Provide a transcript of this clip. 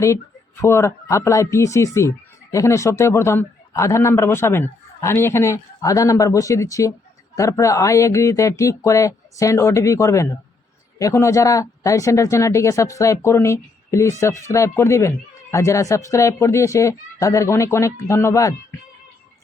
For apply PCC। এখানে সবথেকে প্রথম আধার নাম্বার বসাবেন। আমি এখানে আধার নাম্বার বসিয়ে দিচ্ছি। তারপরে আই এগ্রিতে টিক করে সেন্ড ওটিপি করবেন। এখনও যারা টাইট সেন্টার চ্যানেলটিকে সাবস্ক্রাইব করুনি, প্লিজ সাবস্ক্রাইব করে দিবেন। আর যারা সাবস্ক্রাইব করে দিয়েছে, তাদেরকে অনেক অনেক ধন্যবাদ।